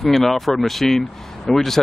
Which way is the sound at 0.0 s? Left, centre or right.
Centre.